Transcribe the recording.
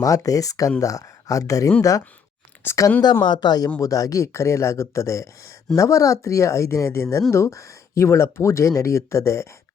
ಮಾತೆ ಸ್ಕಂದ. ಆದ್ದರಿಂದ ಸ್ಕಂದ ಮಾತಾ ಎಂಬುದಾಗಿ ಕರೆಯಲಾಗುತ್ತದೆ. ನವರಾತ್ರಿಯ 5ನೇ ದಿನದಂದು ಇವಳ ಪೂಜೆ ನಡೆಯುತ್ತದೆ.